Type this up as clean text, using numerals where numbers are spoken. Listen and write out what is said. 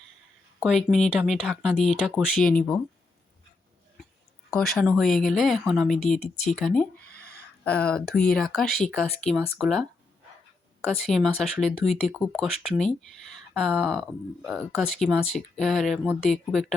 কয়েক মিনিট আমি ঢাকনা দিয়ে এটা কষিয়ে নিব। কষানো হয়ে গেলে এখন আমি দিয়ে দিচ্ছি এখানে ধুয়ে রাখা সেই কাসকি মাছগুলা। কাসকি মাছ আসলে ধুইতে খুব কষ্ট নেই, কাচকি মাছের মধ্যে খুব একটা।